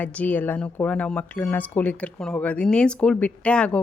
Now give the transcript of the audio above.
ಅಜ್ಜಿ ಎಲ್ಲನೂ ಕೂಡ ನಾವು ಮಕ್ಕಳನ್ನ ಸ್ಕೂಲಿಗೆ ಕರ್ಕೊಂಡು ಹೋಗೋದು. ಇನ್ನೇನು ಸ್ಕೂಲ್ ಬಿಟ್ಟೇ ಆಗೋ.